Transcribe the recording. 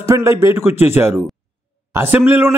Suspend అయి బయటకు వచ్చేశారు. అసెంబ్లీలోనే.